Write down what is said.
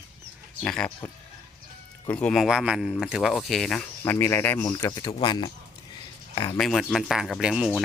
นะครับ คุณครูมองว่ามันถือว่าโอเคนะมันมีรายได้หมุนเกือบไปทุกวันอ่ะ ไม่เหมือนมันต่างกับเลี้ยงหมู